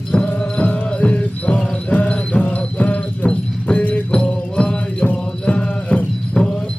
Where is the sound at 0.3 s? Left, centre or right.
Left.